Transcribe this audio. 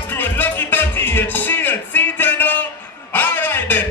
Lucky 38, shield, see it now. All right then.